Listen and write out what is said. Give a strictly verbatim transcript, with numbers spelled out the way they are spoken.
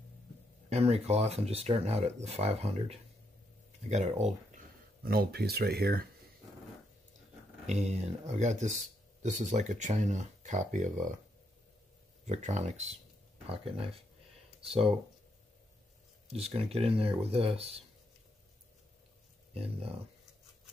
Emery cloth and just starting out at the five hundred. I got an old, an old piece right here, and I've got this. This is like a China copy of a Victorinox pocket knife. So I'm just gonna get in there with this and uh,